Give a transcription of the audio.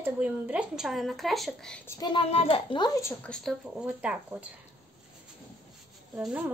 Это будем убирать сначала на краешек. Теперь нам надо ножичек, чтобы вот так вот. Заодно.